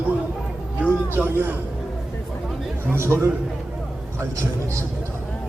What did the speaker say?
위원장의 유서를 발췌했습니다.